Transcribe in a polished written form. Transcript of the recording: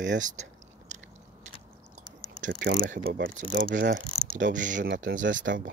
Jest czepione chyba bardzo dobrze. Dobrze, że na ten zestaw, bo